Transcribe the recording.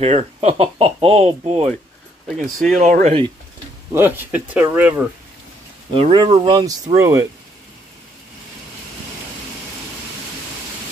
Here. Oh boy, I can see it already. Look at the river. The river runs through it.